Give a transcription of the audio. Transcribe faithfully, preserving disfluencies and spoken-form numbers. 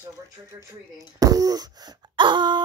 Over trick-or-treating. Uh.